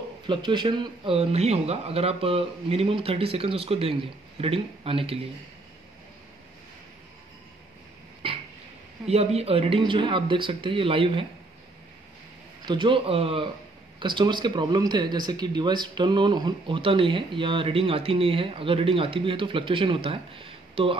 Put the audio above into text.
Fluctuation नहीं होगा अगर आप मिनिमम 30 सेकंड्स उसको देंगे रीडिंग आने के लिए। ये अभी रीडिंग जो है आप देख सकते हैं, ये लाइव है। तो जो कस्टमर्स के प्रॉब्लम थे, जैसे कि device turn on होता नहीं है या रीडिंग आती नहीं है, अगर रीडिंग आती भी है तो फ्लक्चुएशन होता है, तो।